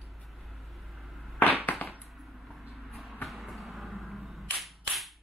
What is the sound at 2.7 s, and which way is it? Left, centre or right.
Vehicle, centre.